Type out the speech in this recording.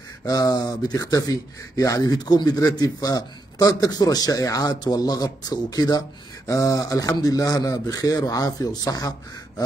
بتختفي، يعني بتكون بترتب، تكثر الشائعات واللغط وكده. الحمد لله أنا بخير وعافيه وصحة.